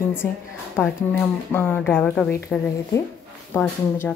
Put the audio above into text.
से पार्किंग में हम ड्राइवर का वेट कर रहे थे। पार्किंग में जा।